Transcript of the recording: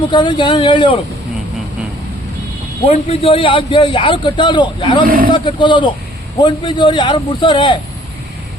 ಮುಖಾಂತರ ಜನ ಹೇಳಿ ಅವರು. ಹ್ಮ್ ಹ್ಮ್ ಹ್ಮ್ 1P ಜೋರಿ ಯಾರು ಕಟ್ಟಲ್ರು, ಯಾರೋ ಮಿಸ್ಸಾಗಿ ಕಟ್ಕೋದವ್ರು. 1P ಜೋರಿ ಯಾರು ಬಿಡ್ಸಾರೆ?